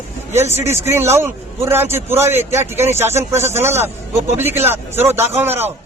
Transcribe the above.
LCD screen लावून पूर्ण आमचे पुरावे त्या ठिकाणी शासन प्रशासनाला व पब्लिकला सर्व दाखवणार आहोत.